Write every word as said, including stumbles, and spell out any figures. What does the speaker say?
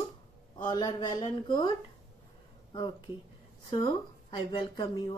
All are well and good? Okay, so I welcome you.